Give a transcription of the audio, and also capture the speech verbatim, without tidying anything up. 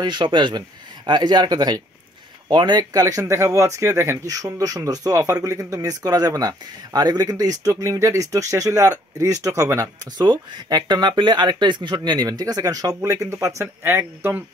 শপে আসবেন। এই যে আরেকটা দেখাই, অনেক কালেকশন দেখাবো আজকে। দেখেন কি সুন্দর সুন্দর। সো অফারগুলি কিন্তু মিস করা যাবে না। আর এগুলি কিন্তু stock limited, stock শেষ হলে আর রিস্টক হবে না। সো একটা না পেলে আরেকটা স্ক্রিনশট নিয়ে নেবেন, ঠিক আছে? কারণ সবগুলো কিন্তু পাচ্ছেন একদম।